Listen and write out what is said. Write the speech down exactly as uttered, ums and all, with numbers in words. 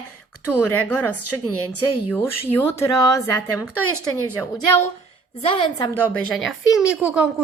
którego rozstrzygnięcie już jutro. Zatem kto jeszcze nie wziął udziału, zachęcam do obejrzenia filmiku konkursowego.